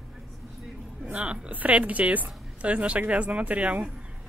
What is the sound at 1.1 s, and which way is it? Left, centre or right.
Speech, right.